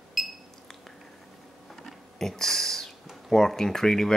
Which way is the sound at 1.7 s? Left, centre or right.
Centre.